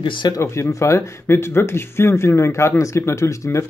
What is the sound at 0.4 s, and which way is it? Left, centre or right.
Speech, left.